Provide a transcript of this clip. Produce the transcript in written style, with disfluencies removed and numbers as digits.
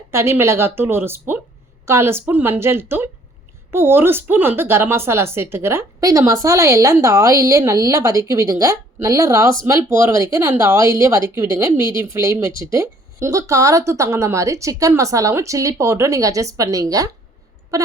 தனி மிளகாத்தூள் ஒரு ஸ்பூன், 1/4 ஸ்பூன் மஞ்சள் தூள், இப்போ ஒரு ஸ்பூன் வந்து கரம் மசாலா சேர்த்துக்கிறேன். இப்போ இந்த மசாலா எல்லாம் இந்த ஆயிலே நல்லா வதக்கி விடுங்க. நல்லா ராஸ்மெல் போகிற வரைக்கும் நான் அந்த ஆயிலே வதக்கி விடுங்க. மீடியம் ஃப்ளேம் வச்சுட்டு உங்கள் காரத்துக்கு தகுந்த மாதிரி சிக்கன் மசாலாவும் சில்லி பவுடரும் நீங்கள் அட்ஜஸ்ட் பண்ணிங்க. இப்போ.